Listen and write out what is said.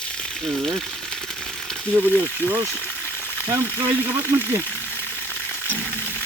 Evet. Bir de buraya açıyoruz. Hem kaydı kapatmak ki.